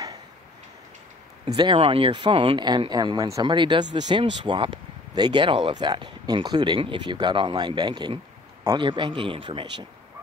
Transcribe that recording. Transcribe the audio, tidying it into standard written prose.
There on your phone, and when somebody does the SIM swap, they get all of that, including, if you've got online banking, all your banking information.